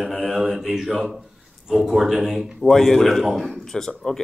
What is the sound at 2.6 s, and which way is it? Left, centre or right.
A man's voice, centre.